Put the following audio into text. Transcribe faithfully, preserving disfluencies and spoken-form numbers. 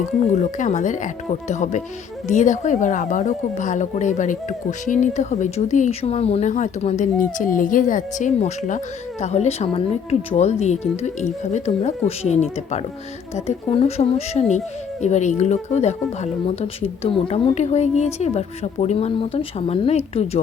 বেগুনগুলোকে আমাদের অ্যাড করতে হবে। দিয়ে দেখো এবার আবারও খুব ভালো করে এবার একটু কষিয়ে নিতে হবে। যদি এই সময় মনে হয় তোমাদের নিচে লেগে যাচ্ছে মশলা, তাহলে সামান্য একটু জল দিয়ে কিন্তু এইভাবে তোমরা কষিয়ে নিতে পারো, তাতে কোনো সমস্যা নেই। এবার এগুলোকেও দেখো ভালো মতন সিদ্ধ মোটামুটি হয়ে গিয়েছে। এবার সব পরিমাণ মতন সামান্য একটু জল।